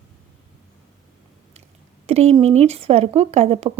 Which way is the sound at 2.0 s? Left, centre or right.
Right.